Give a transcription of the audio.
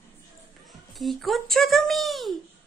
কি করছো তুমি?